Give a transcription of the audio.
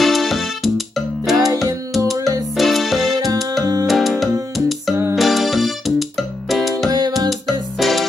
trayéndoles esperanza y nuevas.